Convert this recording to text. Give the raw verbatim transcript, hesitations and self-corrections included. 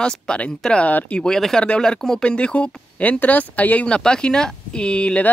Para entrar, y voy a dejar de hablar como pendejo. Entras, ahí hay una página y le das.